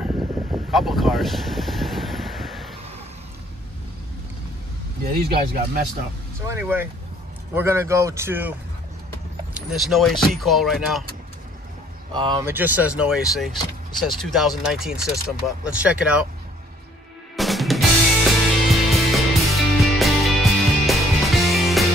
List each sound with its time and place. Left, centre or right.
0.0 s vehicle: centre
5.1 s speech: right
6.4 s a man's voice: centre
12.1 s speech: centre
17.4 s music: centre